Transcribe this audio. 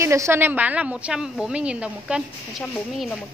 Kim Nhật Xuân em bán là 140.000 đồng một cân, 140.000 đồng một.